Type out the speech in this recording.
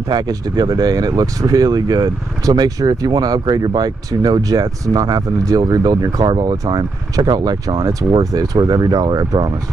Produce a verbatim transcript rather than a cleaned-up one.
Packaged it the other day and it looks really good. So make sure if you want to upgrade your bike to no jets and not having to deal with rebuilding your carb all the time, check out Lectron. It's worth it. It's worth every dollar, I promise.